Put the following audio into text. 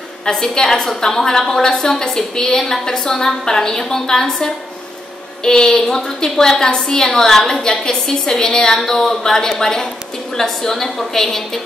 Así que exhortamos a la población que si piden las personas para niños con cáncer, en otro tipo de alcancía no darles, ya que sí se viene dando varias estipulaciones porque hay gente.